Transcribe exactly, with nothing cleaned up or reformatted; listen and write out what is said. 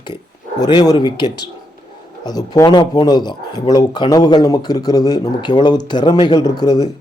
ஒரே ஒரு விக்கெட், அது போனால் போனது தான். எவ்வளவு கனவுகள் நமக்கு இருக்கிறது, நமக்கு எவ்வளவு திறமைகள் இருக்கிறது.